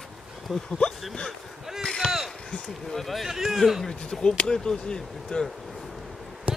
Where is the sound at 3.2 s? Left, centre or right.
Centre.